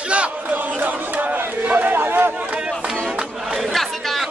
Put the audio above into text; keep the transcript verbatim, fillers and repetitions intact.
Kase.